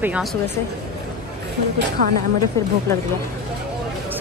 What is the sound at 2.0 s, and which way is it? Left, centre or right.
Speech, right.